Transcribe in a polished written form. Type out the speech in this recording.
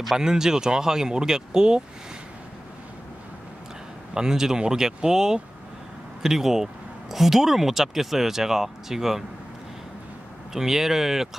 맞는지도 정확하게 모르겠고, 그리고 구도를 못 잡겠어요. 제가 지금 좀 얘를